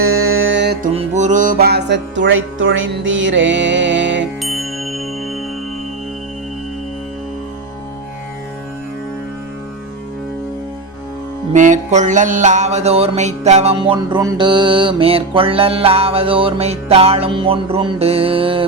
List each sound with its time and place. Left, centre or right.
0.0 s music: right
0.9 s music: right
4.4 s music: centre
11.5 s mantra: right